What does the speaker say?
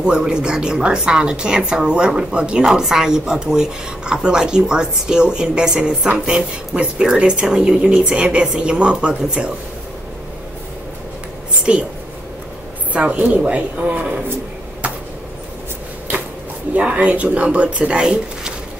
Whoever this goddamn earth sign or Cancer or whoever the fuck, you know the sign you fucking with. I feel like you are still investing in something when spirit is telling you you need to invest in your motherfucking self. Still. So anyway, y'all angel number today.